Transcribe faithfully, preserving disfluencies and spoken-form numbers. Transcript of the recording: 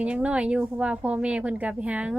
ยังน้อยอยู่เพราะว่าพ่อแม่เพิ่นก็ไปหา